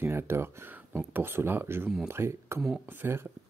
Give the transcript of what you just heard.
Ordinateur. Donc pour cela, je vais vous montrer comment faire